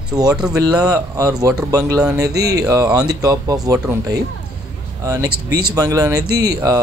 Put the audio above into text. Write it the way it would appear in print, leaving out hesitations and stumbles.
So water villa or water bungalow అనేది on the top of water ఉంటాయి. Next beach బంగ్లా అనేది